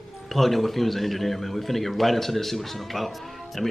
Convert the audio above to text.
Plugged in with Fumez the Engineer, man. We finna get right into this, see what it's about. I mean,